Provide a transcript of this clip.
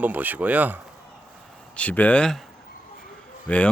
한번 보시고요. 집의 외형.